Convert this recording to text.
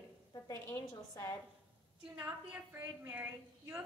But the angel said, "Do not be afraid, Mary. You have